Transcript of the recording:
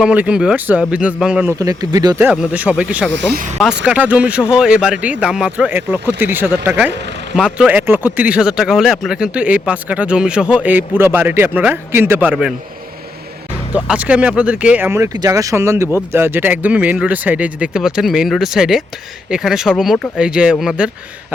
আসসালামু আলাইকুম viewers, business বাংলার নতুন একটি ভিডিওতে আপনাদের সবাইকে স্বাগতম। 5 কাঠা জমি সহ এই বাড়িটি দাম মাত্র 1,30,000 টাকায়। মাত্র 1,30,000 টাকা হলে আপনারা কিন্তু এই 5 কাঠা জমি সহ এই পুরো বাড়িটি আপনারা কিনতে পারবেন। তো আজকে আমি আপনাদেরকে এমন একটি জায়গার সন্ধান দিব যেটা একদমই মেইন রোডের সাইডে, যে দেখতে পাচ্ছেন মেইন রোডের সাইডে এখানে সর্বমোট এই যে ওনাদের